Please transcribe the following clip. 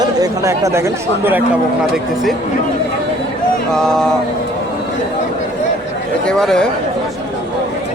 এখানে একটা দেখেন সুন্দর একটা বকনা দেখতেছি, একেবারে।